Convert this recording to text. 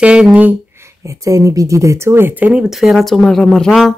يعتني بيديداتو، يعتني بضفيراتو مرة مرة.